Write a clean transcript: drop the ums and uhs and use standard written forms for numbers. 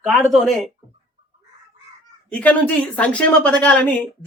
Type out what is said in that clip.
కార్డుతోనే ఇక నుంచి సంక్షేమ పథకాలని.